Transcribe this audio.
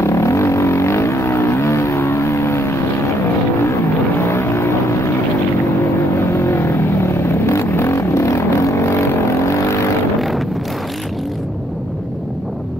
(no speech)